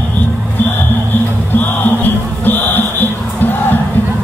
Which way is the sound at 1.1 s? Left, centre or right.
Left.